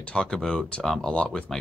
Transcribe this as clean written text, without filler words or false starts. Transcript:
I talk about a lot with my